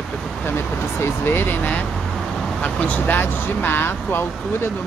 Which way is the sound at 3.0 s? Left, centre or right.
Left.